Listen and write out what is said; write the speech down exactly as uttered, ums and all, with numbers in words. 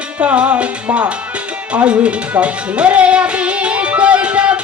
মা আয়ের কাছে। ওরে আমি কইতাম।